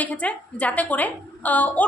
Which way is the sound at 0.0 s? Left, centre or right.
Centre.